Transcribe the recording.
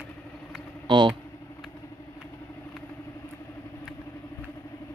O.